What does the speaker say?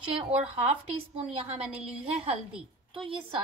और half tea spoon यहाँ मैंने ली है हल्दी। तो ये।